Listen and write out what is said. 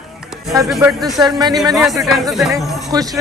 Happy birthday sir, many many happy returns of the day. खुश।